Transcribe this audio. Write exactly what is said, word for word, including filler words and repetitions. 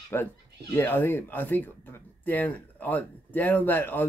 But yeah, I think I think down I, down on that I.